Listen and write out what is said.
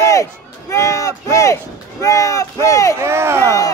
Rampage! Rampage! Rampage! Yeah!